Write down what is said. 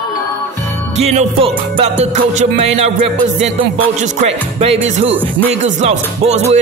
Get no fuck about the culture, man. I represent them vultures, crack babies, hood, niggas lost, boys with.